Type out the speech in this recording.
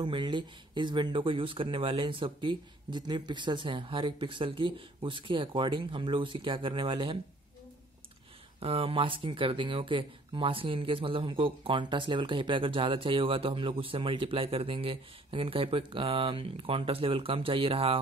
Mainly इस window को use करने वाले हैं, इन सब की जितने भी पिक्सल्स हैं हर एक पिक्सल की उसके अकॉर्डिंग हम लोग उसे क्या करने वाले हैं, मास्किंग कर देंगे। Okay, masking in case मतलब हमको कॉन्ट्रास्ट लेवल कहीं पे अगर ज़्यादा चाहिए होगा तो हम लोग उससे मल्टीप्लाई कर देंगे, लेकिन कहीं पे कॉन्ट्रास्ट लेवल कम चाहिए रहा।